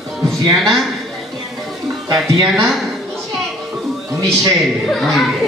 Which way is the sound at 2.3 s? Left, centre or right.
Right.